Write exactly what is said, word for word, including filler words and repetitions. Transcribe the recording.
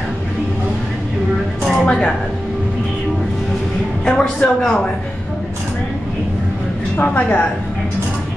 Oh my God. And we're still going. Oh my God.